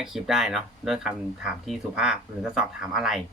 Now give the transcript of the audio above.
คลิปได้เนาะด้วยคำถามที่สุภาพหรือจะสอบถามอะไร